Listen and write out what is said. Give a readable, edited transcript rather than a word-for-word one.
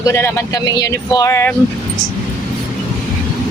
Bago na naman kaming uniform.